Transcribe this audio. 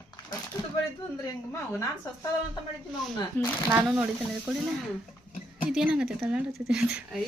ಅಷ್ಟು ದುಬಾರಿ ಇದ್ವು ಅಂದ್ರೆ ಹೆಂಗಮ್ಮ ಅವು? ನಾನು ಸಸ್ತಾದವ ಅಂತ ಮಾಡಿದ್ನಿ ಅವನ್ನ. ನಾನು ನೋಡಿದ್ದೇನೆ, ಕೊಡಿಲ್ಲ. ಇದೇನಾಗತ್ತೆ? ತಳ್ಳಾಡತೈತೆ.